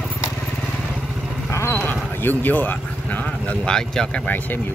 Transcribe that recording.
Đó, dương vua. Nó ngừng lại cho các bạn xem.